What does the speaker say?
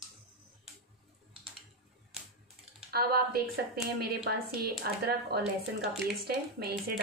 अब आप देख सकते हैं मेरे पास ये अदरक और लहसुन का पेस्ट है, मैं इसे